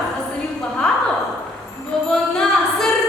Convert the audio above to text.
Василів багато, бо вона.